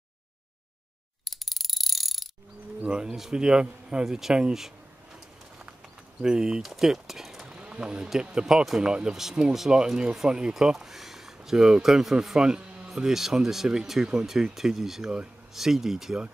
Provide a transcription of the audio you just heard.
Right, in this video, how to change the dipped, not the dipped, the parking light, the smallest light on your front of your car. So coming from front of this Honda Civic 2.2 TDCi, CDTI.